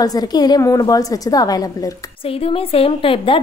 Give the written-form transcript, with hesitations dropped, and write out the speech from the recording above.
Balls இருக்குது. இதுலேயே 3 balls வச்சது அவைலபிள் இருக்குது. ஸோ இதுவுமே சேம் டைப் தான்.